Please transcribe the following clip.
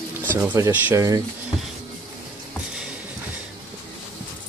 So if I just show you.